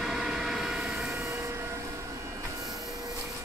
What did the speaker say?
(no speech)